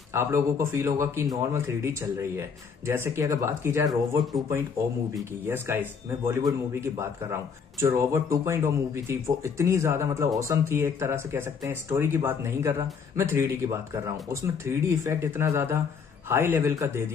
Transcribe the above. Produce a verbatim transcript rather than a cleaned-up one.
आप लोगों को फील होगा कि normal three D चल रही है। जैसे कि अगर बात की जाए robot two point O movie की, यस गाइस मैं बॉलीवुड मूवी की बात कर रहा हूँ। जो robot two point O movie थी वो इतनी ज्यादा मतलब औसम थी, एक तरह से कह सकते हैं। स्टोरी की बात नहीं कर रहा मैं, थ्री डी की बात कर रहा हूँ। उसमें three D effect इतना ज्यादा हाई लेवल का दे दिया।